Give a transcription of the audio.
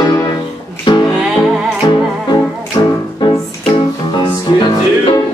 Jazz. Skidoo.